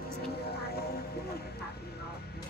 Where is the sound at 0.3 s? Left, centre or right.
Left.